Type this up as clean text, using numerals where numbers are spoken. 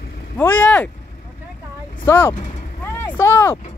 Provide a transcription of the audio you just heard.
Wujek! Stop! Stop!